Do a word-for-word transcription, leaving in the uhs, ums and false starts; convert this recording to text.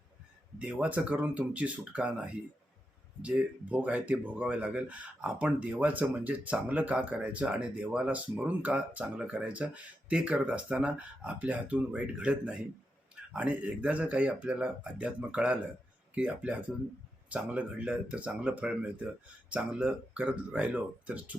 देवाचं करून तुमची सुटका नाही. जे भोग आहे ते भोगावे लागेल. आपण देवाचं म्हणजे चांगलं का करायचं आणि देवाला स्मरून का चांगलं करायचं, ते करत असताना आपल्या हातून वाईट घडत नाही. आणि एकदा जर काही आपल्याला अध्यात्म कळालं की आपल्या हातून चांगलं घडलं तर चांगलं फळ मिळतं, चांगलं करत राहिलो तर चुक.